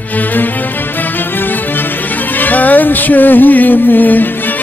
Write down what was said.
Her şeyimi.